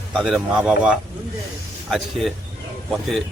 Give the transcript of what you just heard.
তাদের মা বাবা আজকে পথে।